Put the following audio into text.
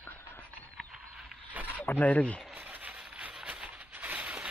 Pandai lagi.